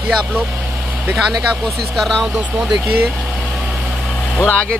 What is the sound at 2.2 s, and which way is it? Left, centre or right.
Speech, centre.